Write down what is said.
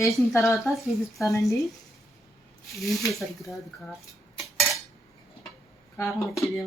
వేసిన తర్వాత చూపిస్తానండి. దీంట్లో సరిగ్గా రాదు కారం. కారం వచ్చేది.